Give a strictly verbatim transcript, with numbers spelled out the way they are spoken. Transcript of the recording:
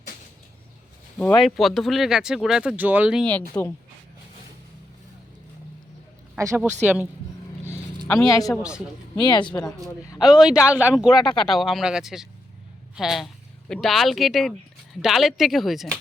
বাবা, এই পদ্ম ফুলের গাছের গোড়ায় তো জল নেই একদম। আয়সা পড়ছি আমি, আমি আয়সা পড়ছি, মেয়ে আসবে না। আর ওই ডাল আমি গোড়াটা কাটাও আমরা গাছের। হ্যাঁ, ওই ডাল কেটে ডালের থেকে হয়েছে।